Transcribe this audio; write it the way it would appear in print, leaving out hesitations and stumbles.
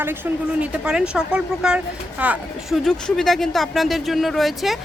কালেকশনগুলো নিতে পারেন। সকল প্রকার সুযোগ সুবিধা কিন্তু আপনাদের জন্য রয়েছে।